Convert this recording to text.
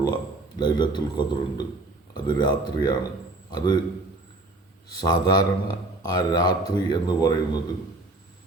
ലൈലത്തുൽ ഖദ്റുണ്ട്. അത് രാത്രിയാണ്. അത് സാധാരണ ആ രാത്രി എന്ന് പറയുന്നത്.